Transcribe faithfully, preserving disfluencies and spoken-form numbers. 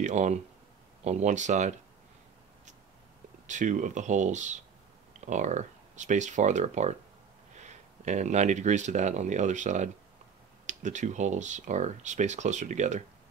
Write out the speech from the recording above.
On, on one side, two of the holes are spaced farther apart, and ninety degrees to that on the other side, the two holes are spaced closer together.